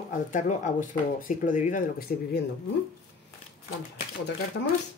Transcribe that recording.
Adaptarlo a vuestro ciclo de vida de lo que estéis viviendo. Vamos a ver, otra carta más.